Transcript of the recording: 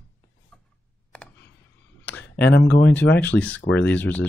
And I'm going to actually square these resistors.